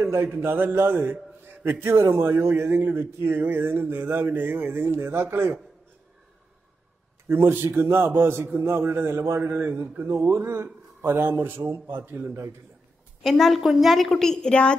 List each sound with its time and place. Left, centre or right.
0.0 s a man's voice: right
1.9 s a man's voice: right
7.2 s a man's voice: right
9.4 s a man's voice: right
13.2 s a woman's voice: centre